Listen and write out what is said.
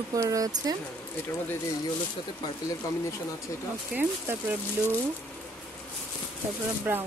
উপরে রয়েছে। হ্যাঁ, এটার মধ্যে যে ইয়েলোর সাথে পার্পলের কম্বিনেশন আছে এটা। ওকে, তারপরে ব্লু, তারপরে ব্রাউন।